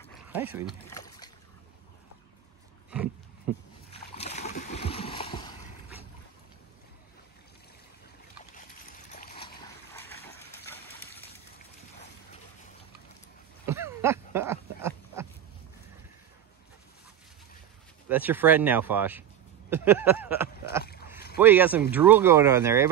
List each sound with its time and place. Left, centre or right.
0.3 s speech: centre
0.8 s boat: centre
3.9 s splash: centre
8.5 s splash: left
11.0 s a sound: centre
13.7 s a sound: centre
18.0 s speech: centre
20.8 s rowboat: left
21.4 s speech: centre